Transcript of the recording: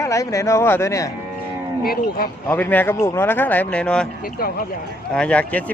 ไหลไปไหนเนาะพ่อตัวเนี้ย แม่ลูกครับ อ๋อเป็นแม่กับลูกเนาะราคาไหลไปไหนเนาะ 79ครับอยาก อยาก